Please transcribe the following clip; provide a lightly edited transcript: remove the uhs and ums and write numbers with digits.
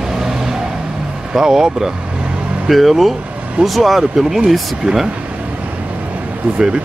Da obra pelo usuário, pelo munícipe, né? Do VLT.